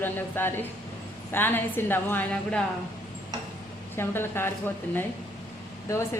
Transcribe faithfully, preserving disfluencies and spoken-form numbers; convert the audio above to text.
చూడండి ఒకసారి, ఫ్యాన్ వేసిండాము, అయినా కూడా చెమటలు కారిపోతున్నాయి. దోశ.